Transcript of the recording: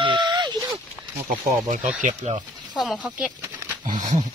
พี่น้อง มันก็พ้อบ่อนเขาเก็บแล้ว พ้อหม่องเขาเก็บ